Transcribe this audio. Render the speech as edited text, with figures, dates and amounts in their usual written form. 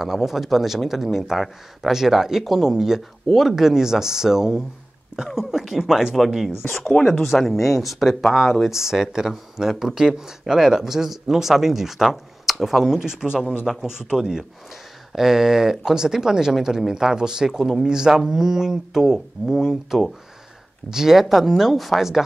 Canal. Vamos falar de planejamento alimentar para gerar economia, organização. Que mais, vloguinhos? Escolha dos alimentos, preparo, etc. Né? Porque, galera, vocês não sabem disso, tá? Eu falo muito isso para os alunos da consultoria. Quando você tem planejamento alimentar, você economiza muito, muito. Dieta não faz gastar.